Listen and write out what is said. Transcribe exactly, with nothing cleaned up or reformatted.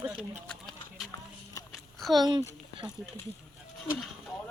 เปอร์เซ็นต์ ครึ่งห้าสิบเปอร์เซ็นต์